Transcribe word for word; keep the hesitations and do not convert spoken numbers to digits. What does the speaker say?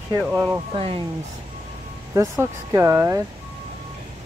Cute little things. This looks good.